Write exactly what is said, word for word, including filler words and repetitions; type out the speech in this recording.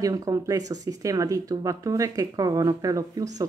Di un complesso sistema di tubature che corrono per lo più sotto.